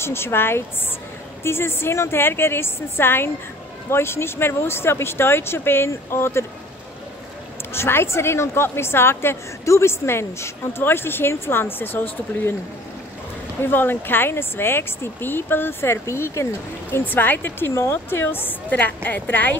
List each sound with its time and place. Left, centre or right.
0.0 s a woman's voice: left
7.7 s a woman's voice: left
13.6 s speech: left
16.9 s speech: left